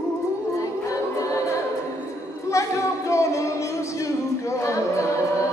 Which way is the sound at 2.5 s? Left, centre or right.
Left.